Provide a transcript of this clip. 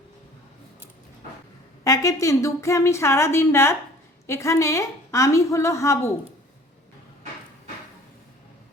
1-3, দুঃখে আমি সারা দিন রাত, এখানে আমি হলো হাবু।